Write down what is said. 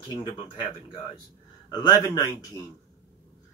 Kingdom of heaven, guys. 11:19.